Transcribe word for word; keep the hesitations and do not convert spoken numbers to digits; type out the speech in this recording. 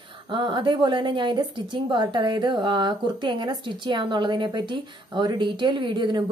അതേപോലെ തന്നെ ഞാൻ ഇതിന്റെ സ്റ്റിച്ചിങ് പാർട്ട്, അതായത് കുർത്തി എങ്ങനെ സ്റ്റിച്ച് ചെയ്യാമെന്നുള്ളതിനെ പറ്റി ഒരു ഡീറ്റെയിൽ വീഡിയോ ഇതിനു മുമ്പ്.